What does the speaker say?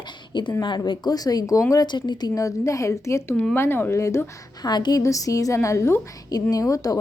ಇದನ್ನು ಮಾಡಬೇಕು. ಸೊ ಈ ಗೋಂಗೂರ ಚಟ್ನಿ ತಿನ್ನೋದ್ರಿಂದ ಹೆಲ್ತ್ಗೆ ತುಂಬಾ ಒಳ್ಳೆಯದು. ಹಾಗೆ ಇದು ಸೀಸನಲ್ಲೂ ಇದು ನೀವು.